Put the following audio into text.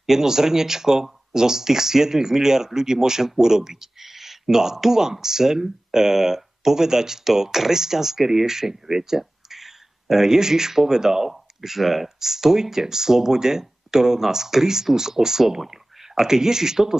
Jedno zrniečko zo tých 7 miliard ľudí môžem urobiť. No a tu vám chcem povedať to kresťanské riešenie, viete? Ježiš povedal, že stojte v slobode, ktorou nás Kristus oslobodil. A keď Ježiš toto